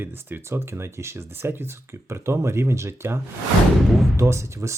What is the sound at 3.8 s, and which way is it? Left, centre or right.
Speech, centre.